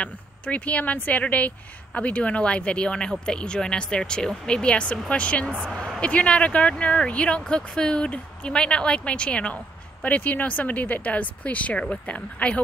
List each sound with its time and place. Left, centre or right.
0.0 s speech: left